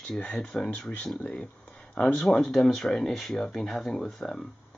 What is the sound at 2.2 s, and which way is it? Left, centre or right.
Speech, centre.